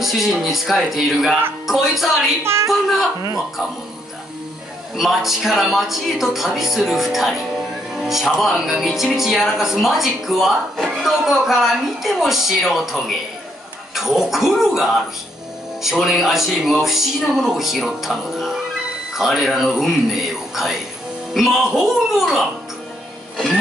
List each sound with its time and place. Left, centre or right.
0.0 s speech: centre
2.4 s a woman's voice: right
2.7 s speech: centre
4.9 s speech: centre